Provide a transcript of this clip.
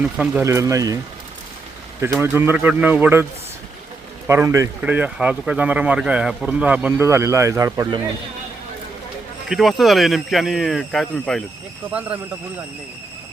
नुकसान झालेलं नाही आहे. त्याच्यामुळे जुन्नरकडनं वडज पारुंडे इकडे हा जो काय जाणारा मार्ग आहे, हा पूर्ण हा बंद झालेला आहे झाड पडल्यामुळे. किती वाजता झालं आहे नेमकी आणि काय तुम्ही पाहिलं? एक 15 मिनटं पूर्वी झालेली आहे.